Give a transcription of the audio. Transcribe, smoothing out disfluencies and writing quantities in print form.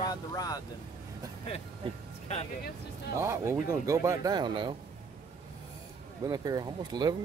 Ride the ride then. It's kind of. All right, well, we're going to go back down now. Been up here almost 11